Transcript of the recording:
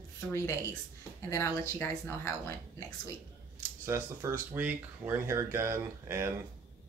3 days. And then I'll let you guys know how it went next week. So that's the first week. We're in here again, and